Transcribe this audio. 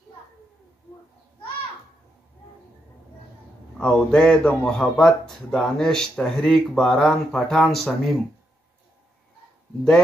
او دی د محبت، دانش، تحریک، باران، پټان، صمیم. دی.